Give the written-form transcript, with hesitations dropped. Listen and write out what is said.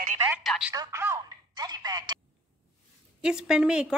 इस पेन में एक।